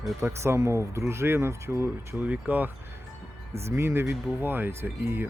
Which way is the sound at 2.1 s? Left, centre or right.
Right.